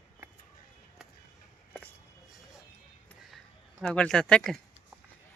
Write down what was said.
ಹೋಗ್ಬಲ್ತ ತಕ್ಕ.